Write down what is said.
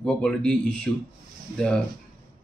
Work already issued the.